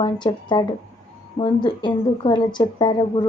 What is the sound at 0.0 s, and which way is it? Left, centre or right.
A woman's voice, centre.